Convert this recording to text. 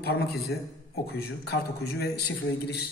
Parmak izi okuyucu, kart okuyucu ve şifre giriş.